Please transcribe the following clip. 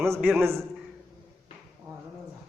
Biriniz.